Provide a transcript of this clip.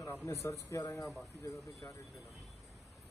आपने सर्च किया रहेगा बाकी जगह पे क्या रेट देना?